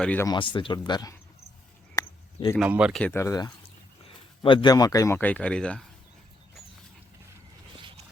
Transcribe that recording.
કરી છે મસ્ત જોરદાર, એક નંબર ખેતર છે. બધે મકાઈ મકાઈ કરી છે.